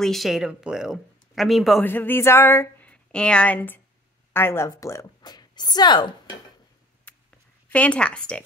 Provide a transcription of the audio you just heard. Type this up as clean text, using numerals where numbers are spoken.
Shade of blue. I mean, both of these are, and I love blue. So, fantastic.